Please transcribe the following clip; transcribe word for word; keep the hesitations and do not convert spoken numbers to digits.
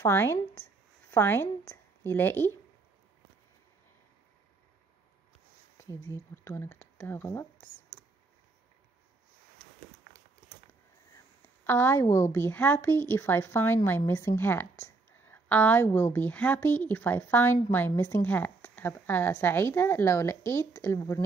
Find، find يلاقي. Okay، دي برضو أنا كتبتها غلط. I will be happy if I find my missing hat. I will be happy if I find my missing hat. هبقى سعيدة لو لقيت البرنيطة.